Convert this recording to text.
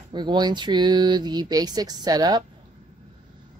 We're going through the basic setup.